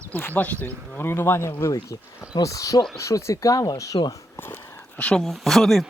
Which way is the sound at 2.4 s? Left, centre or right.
Left.